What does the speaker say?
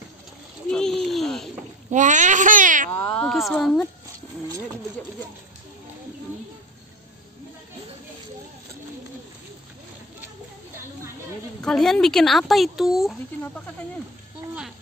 Wih. Bagus banget. Ini dibejek-bejek. Kalian bikin apa itu? Bikin apa katanya?